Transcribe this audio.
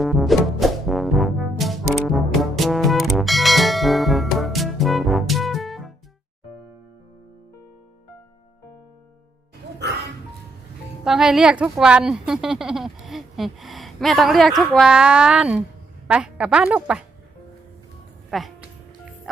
ต้องให้เรียกทุกวัน แม่ต้องเรียกทุกวัน ไปกลับบ้านลูกไป ไป